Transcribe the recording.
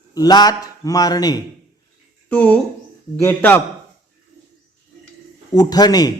लाथ मारणे. To get up, उठणे.